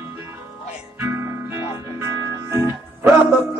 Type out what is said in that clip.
Brother.